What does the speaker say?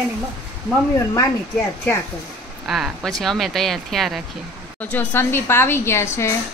એની મમ્મીઓ ને મામી તૈયાર થયા કરે. હા, પછી અમે તૈયાર થયા રાખીએ. તો જો સંદીપ આવી ગયા છે.